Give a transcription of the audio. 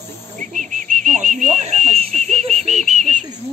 Tem que ter uma por uma. Não, as melhores é, mas isso aqui é defeito, deixa junto.